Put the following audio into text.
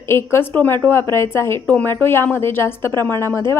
एकच टोमॅटो वापरायचा आहे. टोमॅटो यामध्ये जास्त प्रमाणामध्ये.